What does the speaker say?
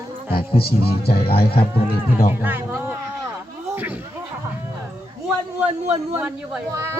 คือสิดีใจหลายครับมื้อนี้พี่น้อง ม่วนม่วนม่วนม่วนอยู่บ่